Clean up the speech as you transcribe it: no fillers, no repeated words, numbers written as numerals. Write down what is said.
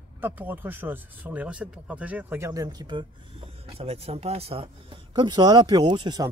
Pas pour autre chose, ce sont des recettes pour partager. Regardez un petit peu. Ça va être sympa, ça. Comme ça, à l'apéro, c'est sympa.